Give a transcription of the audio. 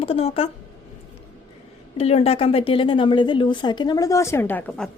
നമുക്ക് നോക്കാം. ഇഡ്ഡലി ഉണ്ടാക്കാൻ പറ്റിയില്ലെങ്കിൽ നമ്മളിത് ലൂസാക്കി നമ്മൾ ദോശ ഉണ്ടാക്കും.